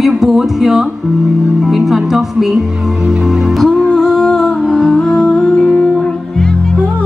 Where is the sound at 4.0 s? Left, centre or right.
Centre.